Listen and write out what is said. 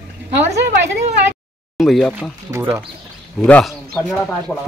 हमारे समय पैसा। भैया आपका? भूरा। भूरा।